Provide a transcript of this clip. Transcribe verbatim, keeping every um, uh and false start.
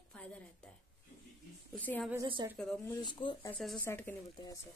फ़ायदा रहता है। उसे यहाँ पे ऐसे सेट कर दो, मुझे उसको ऐसे ऐसे सेट करनी पड़ती है ऐसे।